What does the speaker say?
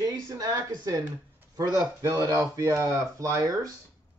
Jason Akeson for the Philadelphia Flyers.